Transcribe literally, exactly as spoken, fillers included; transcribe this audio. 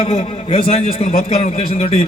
వ్యవసాయం చేసుకుని బతకాలనే ఉద్దేశంతో.